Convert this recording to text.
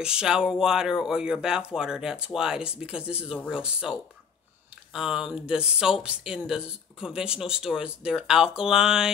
Shower water or your bath water. That's why. This is because this is a real soap. The soaps in the conventional stores, they're alkaline.